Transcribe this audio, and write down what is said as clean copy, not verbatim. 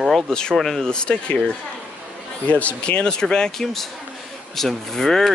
We're all the short end of the stick here. We have some canister vacuums, some very